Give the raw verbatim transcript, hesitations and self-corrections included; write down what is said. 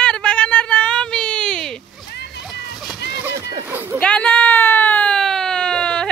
Va a ganar Naomi. ¡Ganó!